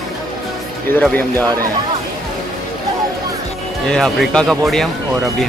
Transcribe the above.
इधर अभी हम जा रहे हैं। ये अफ्रीका का पोडियम और अभी।